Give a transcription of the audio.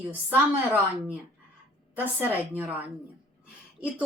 Саме раннє та середньораннє. І